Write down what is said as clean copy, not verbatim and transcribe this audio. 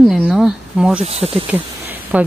Но может все-таки.